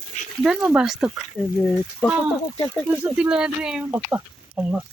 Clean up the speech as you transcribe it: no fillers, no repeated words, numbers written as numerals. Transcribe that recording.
Ben mi bastık? Evet. Bak bak bak gel gel. Özür dilerim. Bak bak. Allah.